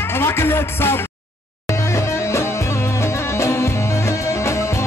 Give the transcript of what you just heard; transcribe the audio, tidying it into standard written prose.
ركلة صب.